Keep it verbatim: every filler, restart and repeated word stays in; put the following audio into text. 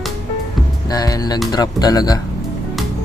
Dahil nag-drop talaga.